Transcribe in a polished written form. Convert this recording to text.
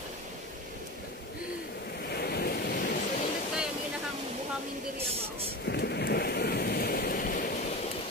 So nindot kay ang ilahang buhangin diri ba oh.